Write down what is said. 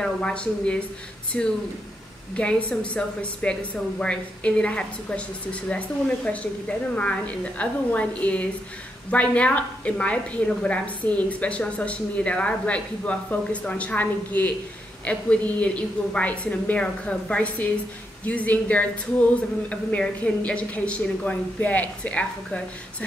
That are watching this to gain some self-respect and some worth. And then I have two questions too. So that's the woman question, keep that in mind. And the other one is, right now, in my opinion of what I'm seeing, especially on social media, that a lot of black people are focused on trying to get equity and equal rights in America versus using their tools of American education and going back to Africa. So